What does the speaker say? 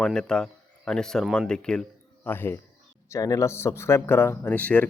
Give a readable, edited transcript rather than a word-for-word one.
मान्यता आणि सन्मान देखील आहे. चॅनेलला सबस्क्राईब करा आणि शेअर.